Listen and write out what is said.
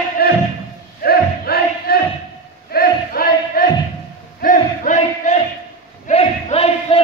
Left, left, right, left, left, right, left, left, right, left, left, right, left.